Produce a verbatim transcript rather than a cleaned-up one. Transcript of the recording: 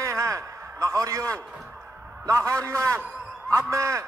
हैं। लाहौरियों, लाहौरियों, अब मैं।